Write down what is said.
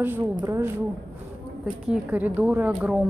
Брожу, брожу. Такие коридоры огромные.